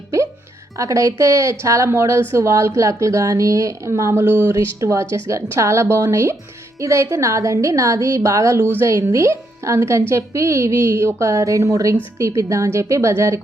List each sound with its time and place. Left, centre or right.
0.8 s a woman's voice: right
4.2 s speech: right
4.6 s a woman's voice: right